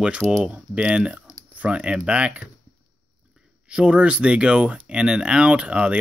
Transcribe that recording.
which will bend front and back. Shoulders, they go in and out. They